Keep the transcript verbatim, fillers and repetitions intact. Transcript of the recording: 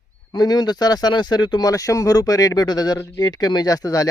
मग मी म्हणतो चला सरासरी तुम्हाला शंभर रुपये रेट भेटत होता जर रेट कमी जास्त झाले.